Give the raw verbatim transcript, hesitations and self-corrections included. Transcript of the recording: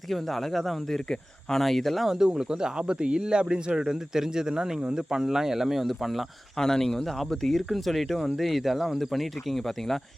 வந்து அழகாக தான் வந்து இருக்குது. ஆனால் இதெல்லாம் வந்து உங்களுக்கு வந்து ஆபத்து இல்லை அப்படின்னு சொல்லிட்டு வந்து தெரிஞ்சதுன்னா நீங்கள் வந்து பண்ணலாம், எல்லாமே வந்து பண்ணலாம். ஆனால் நீங்கள் வந்து ஆபத்து இருக்குன்னு சொல்லிட்டு வந்து இதெல்லாம் வந்து பண்ணிகிட்ருக்கீங்க பார்த்தீங்களா.